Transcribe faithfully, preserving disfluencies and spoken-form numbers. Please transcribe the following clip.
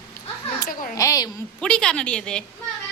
முட்டை குழம்பு. ஏய், புடிக்காரனடி அது.